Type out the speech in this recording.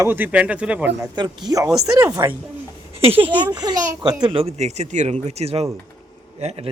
বাবু, তুই প্যান্টটা তুলে পড় না, তোর কি অবস্থা রে ভাই? কত লোক দেখছে, তুই এরকম করছিস বাবু। হ্যাঁ।